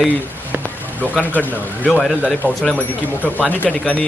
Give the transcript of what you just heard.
काही लोकांकडनं video viral झाले पावसाळ्यामध्ये की मोठं पाणी त्या ठिकाणी.